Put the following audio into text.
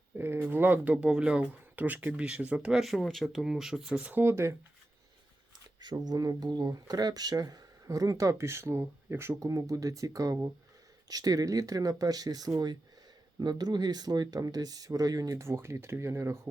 В лак додавав трошки більше затверджувача, тому що це сходи, щоб воно було крепше. Грунта пішло, якщо кому буде цікаво, 4 літри на перший слой, на другий слой там десь в районі 2 літрів, я не рахував.